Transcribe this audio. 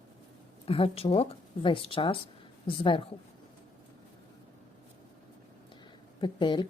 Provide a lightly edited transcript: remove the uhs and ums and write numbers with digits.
Гачок весь час зверху. Петелька.